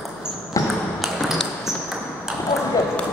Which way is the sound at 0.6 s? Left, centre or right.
Left.